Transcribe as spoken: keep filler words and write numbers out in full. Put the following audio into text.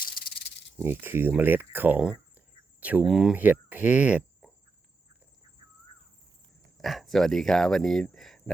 นี่คือเมล็ดของ ชุมเห็ดเทศ สวัสดีครับวันนี้